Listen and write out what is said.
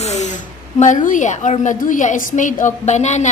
Maruya or maduya is made of banana